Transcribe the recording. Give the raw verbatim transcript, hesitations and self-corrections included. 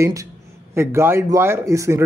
A guide wire is introduced.